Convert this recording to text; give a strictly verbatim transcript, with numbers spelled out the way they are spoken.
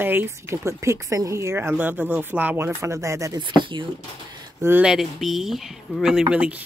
You can put picks in here. I love the little flower on the front of that. That is cute. Let it be. Really, really cute.